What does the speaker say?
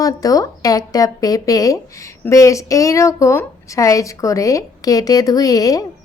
মতো একটা পেঁপে বেশ এই রকম সাইজ করে কেটে ধুয়ে।